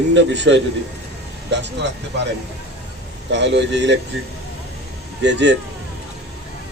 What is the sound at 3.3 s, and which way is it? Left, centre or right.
Speech, right.